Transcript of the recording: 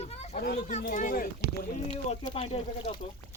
আর ওগুলো দুর্না, ওগুলো কি ধরনের? এই হচ্ছে পানিটা এই জায়গায় দাও তো।